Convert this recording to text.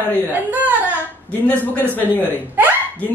അറിയില്ല. എന്താ? ഗിന്നസ് ബുക്കിന്റെ സ്പെല്ലിംഗ് അറിയും.